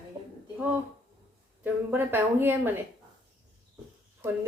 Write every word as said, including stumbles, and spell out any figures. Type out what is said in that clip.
โอ้ จะบ่ได้ไปโรงเรียนบ่เนี่ย ผล